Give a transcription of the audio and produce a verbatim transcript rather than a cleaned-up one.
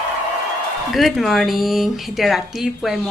Good morning. এতিয়া ৰাতিপুৱাই।